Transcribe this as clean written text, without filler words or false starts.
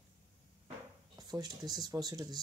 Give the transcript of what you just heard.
First this is positive, this